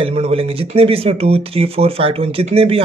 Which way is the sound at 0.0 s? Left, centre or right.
Right.